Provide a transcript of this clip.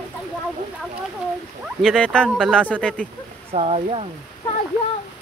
Nya detan, balaso teti. Sayang. Sayang.